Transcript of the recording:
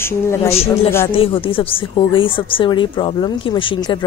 Machine लगाते ही होती सबसे हो गई सबसे बड़ी प्रॉब्लम कि मशीन का।